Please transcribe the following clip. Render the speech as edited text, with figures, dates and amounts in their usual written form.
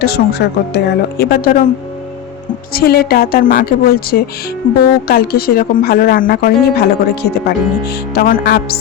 সংসার করতে গেল। এবার ধরো ছেলেটা তার মাকে বলছে, বউ কালকে সেরকম ভালো রান্না করেনি, ভালো করে খেতে পারিনি। তখন।